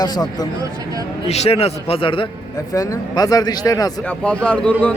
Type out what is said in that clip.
Sattım. İşler nasıl pazarda? Efendim? Pazarda işler nasıl? Ya pazar durgun.